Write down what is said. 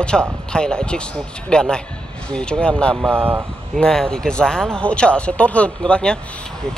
Trợ thay lại chiếc đèn này, vì chúng em làm nghề thì cái giá nó hỗ trợ sẽ tốt hơn các bác nhé. Thì